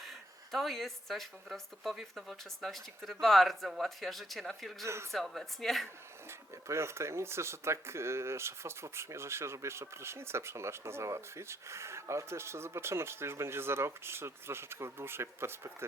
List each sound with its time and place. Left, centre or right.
0.0 s speech: centre
6.7 s speech: right